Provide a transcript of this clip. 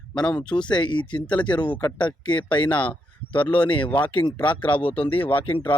మనం చూసే ఈ చింతల చెరువు కట్టకి పైన త్వరలోనే వాకింగ్ ట్రాక్ రాబోతుంది. Walking track.